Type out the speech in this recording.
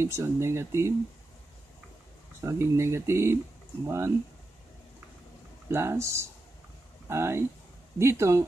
So negative. So maging negative 1 plus I. Dito,